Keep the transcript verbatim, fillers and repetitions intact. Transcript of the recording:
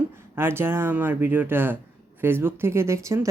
আর যারা আমার ভিডিওটা ফেসবুক থেকে দেখছেন।